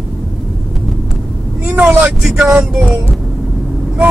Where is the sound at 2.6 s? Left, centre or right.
Centre.